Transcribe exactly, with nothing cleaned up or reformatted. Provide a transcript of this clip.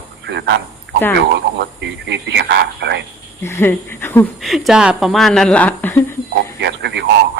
สื่อท่านของเกี่ยวต้องมาตีสี่สี่ห้าอะไร จ้าประมาณนั้นละ กบเกียดก็ที่ห้อง